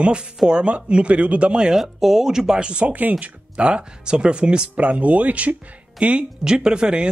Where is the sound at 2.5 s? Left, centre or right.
Right.